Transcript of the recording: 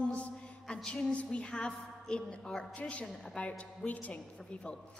And tunes we have in our tradition about waiting for people.